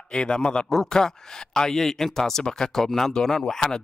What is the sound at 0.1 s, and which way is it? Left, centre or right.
A man's voice, centre.